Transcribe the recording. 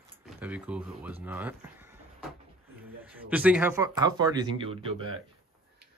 That'd be cool if it was not. Just think, how far do you think it would go back?